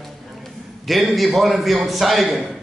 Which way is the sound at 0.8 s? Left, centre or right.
Centre.